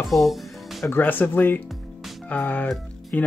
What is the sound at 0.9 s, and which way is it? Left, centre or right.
Speech, left.